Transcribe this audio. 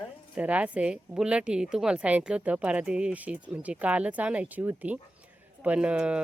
तर असं आहे, बुलट ही तुम्हाला सांगितलं होतं परादिवशी, म्हणजे कालच आणायची होती, पण.